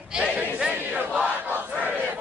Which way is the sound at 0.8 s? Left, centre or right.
Right.